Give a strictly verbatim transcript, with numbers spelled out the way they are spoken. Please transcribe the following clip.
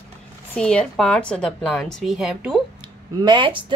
See here, parts of the plants. We have to match the